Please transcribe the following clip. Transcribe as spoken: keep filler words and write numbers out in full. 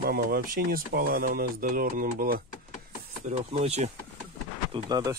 Мама вообще не спала, она у нас дозорным была с трех ночи. Тут надо.